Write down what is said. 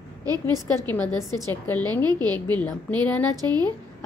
एक विस्कर की मदद से चेक कर लेंगे कि एक भी लंप नहीं रहना चाहिए।